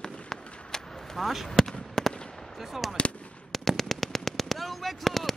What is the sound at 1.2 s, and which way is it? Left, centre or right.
Speech, centre.